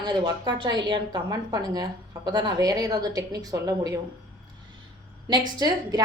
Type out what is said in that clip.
அது ஒர்க் ஆச்சா இல்லையான்னு கமெண்ட் பண்ணுங்கள். அப்போ தான் நான் வேறு ஏதாவது டெக்னிக் சொல்ல முடியும். நெக்ஸ்ட்டு.